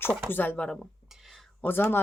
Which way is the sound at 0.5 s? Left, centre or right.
Left.